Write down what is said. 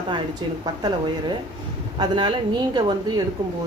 தான் ஆயிடுச்சு, எனக்கு பத்தலை ஒயரு. அதனால் நீங்கள் வந்து எடுக்கும்போது.